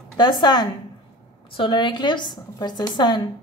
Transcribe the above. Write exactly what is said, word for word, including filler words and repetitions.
The sun, solar eclipse, ऊपर से सन।